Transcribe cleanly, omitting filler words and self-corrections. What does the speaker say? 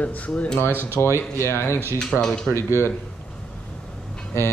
Nice and tight. Yeah, I think she's probably pretty good.